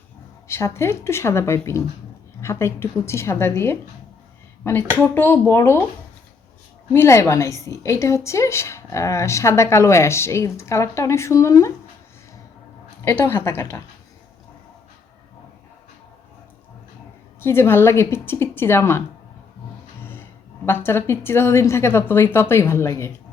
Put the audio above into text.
সাথে একটু সাদা পাইপিং, হাতা একটু কুচি সাদা দিয়ে, মানে ছোট বড় মিলায় বানাইছি। এইটা হচ্ছে সাদা কালো অ্যাশ, এই কালারটা অনেক সুন্দর না? এটাও হাতা কাটা, কি যে ভাল লাগে, পিচ্ছি পিচ্ছি জামা, বাচ্চারা পিচ্ছি যতদিন থাকে ততই ততই ভাল লাগে।